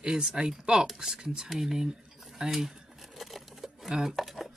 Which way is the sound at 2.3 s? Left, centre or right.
Centre.